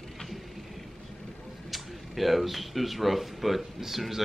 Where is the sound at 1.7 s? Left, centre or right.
Centre.